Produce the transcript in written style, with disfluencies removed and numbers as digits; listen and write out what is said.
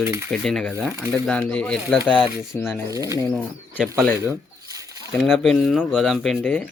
పెట్టిన కదా, అంటే దాన్ని ఎట్లా తయారు చేసింది అనేది నేను చెప్పలేదు. శనగపిండిను గోధుమ పిండి.